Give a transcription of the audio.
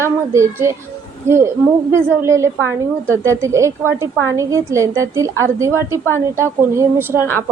यामध्ये जे हे मूग भिजवलेले पाणी होतं त्यातील एक वाटी पाणी घेतले, त्यातील अर्धी वाटी पाणी टाकून हे मिश्रण आपण.